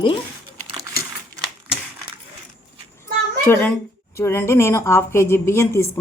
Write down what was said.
చూడండి, నేను half KG బియ్యం తీసుకున్నాను.